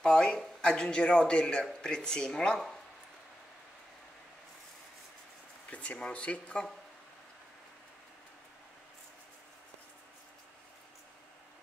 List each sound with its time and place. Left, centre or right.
0.0 s a man's voice: centre
5.7 s a man's voice: centre